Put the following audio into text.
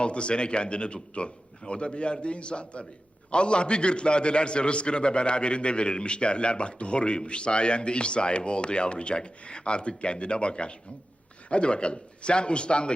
6 sene kendini tuttu. O da bir yerde insan tabii. Allah bir gırtlağa delerse rızkını da beraberinde verirmiş derler. Bak doğruymuş. Sayende iş sahibi oldu yavrucak. Artık kendine bakar. Hı? Hadi bakalım. Sen ustanla.